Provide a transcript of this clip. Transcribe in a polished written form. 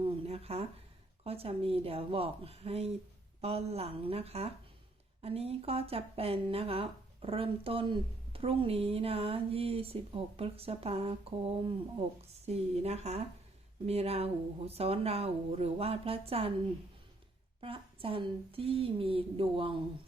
นะคะ ก็จะมีเดี๋ยวบอกให้ตอนหลังนะคะ อันนี้ก็จะเป็นนะคะ เริ่มต้นพรุ่งนี้นะ 26 พฤษภาคม 64 นะคะ มีราหูซ้อนราหูหรือว่าพระจันทร์ที่มีดวง